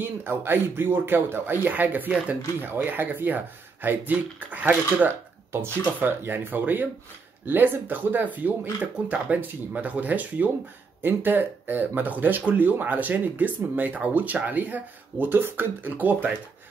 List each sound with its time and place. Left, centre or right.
0.0 s speech: right